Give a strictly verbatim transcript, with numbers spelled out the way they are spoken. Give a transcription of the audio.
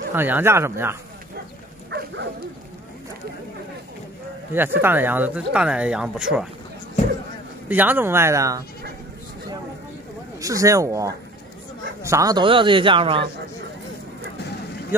看羊价怎么样？哎呀，这大奶羊，这大奶羊不错。这羊怎么卖的？四千五。三个都要这些价吗？